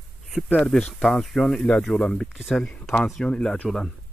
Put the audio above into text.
Süper bir tansiyon ilacı olan, bitkisel tansiyon ilacı olan.